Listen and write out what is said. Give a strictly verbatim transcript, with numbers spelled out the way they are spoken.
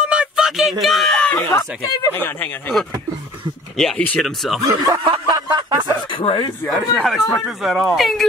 Oh my fucking god! Hang on a second. Hang on, hang on, hang on. Yeah, he shit himself. This is crazy. I did not expect this at all.